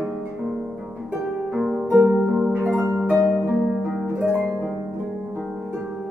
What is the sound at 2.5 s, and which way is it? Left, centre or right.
Harp, right.